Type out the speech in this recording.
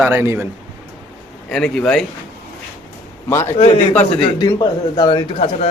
তারাই নিবেন। এনে কি ভাই? মা একটু ডিম পারছে দি? ডিম পারছে, দাঁড়ান একটু খাঁচাটা।